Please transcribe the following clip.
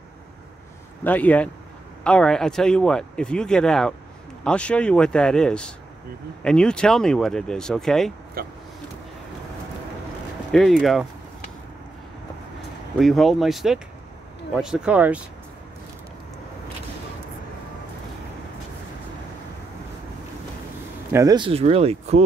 Not yet. All right, I tell you what. If you get out, I'll show you what that is. And you tell me what it is, okay? Come. Here you go. Will you hold my stick? Watch the cars. Now this is really cool.